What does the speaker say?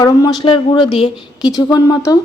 গরম মশলার গুঁড়ো দিয়ে কিছুক্ষণ মতো।